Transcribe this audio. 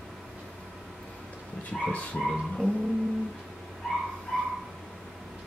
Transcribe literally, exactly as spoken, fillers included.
Actually quite swollen. Mm.